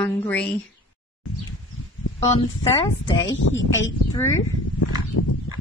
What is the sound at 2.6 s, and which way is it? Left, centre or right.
Speech, centre.